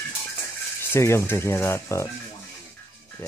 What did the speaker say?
She's too young to hear that, but yeah.